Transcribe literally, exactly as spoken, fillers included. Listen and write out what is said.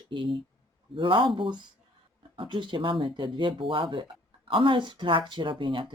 i globus. Oczywiście mamy te dwie buławy. Ona jest w trakcie robienia.